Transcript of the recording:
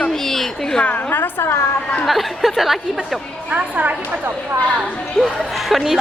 อีกค่ะนารัสราค่ะ จะลาขี้ประจบ นารัสราที่ประจบค่ะ คนนี้